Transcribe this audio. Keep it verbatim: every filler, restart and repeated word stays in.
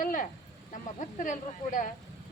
ಎಲ್ಲ ನಮ್ಮ ಭಕ್ತರೆಲ್ಲರೂ ಕೂಡ.